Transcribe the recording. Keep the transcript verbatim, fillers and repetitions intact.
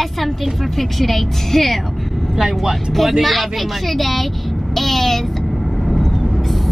Something for picture day too. Like what? What do you have in mind? My picture day is.